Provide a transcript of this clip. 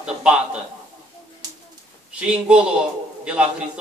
Pată. Și încolo de la Hristos.